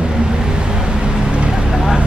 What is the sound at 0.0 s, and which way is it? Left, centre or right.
Vehicle, right.